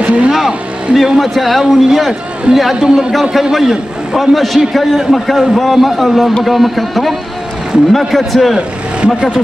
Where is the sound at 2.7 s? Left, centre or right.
Right.